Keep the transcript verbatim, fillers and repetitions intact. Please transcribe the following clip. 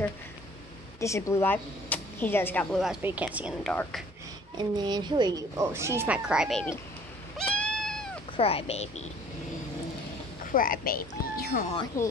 This is Blue Eye. He does got blue eyes, but you can't see in the dark. And then, who are you? Oh, she's my crybaby. Crybaby. Crybaby. Oh, he.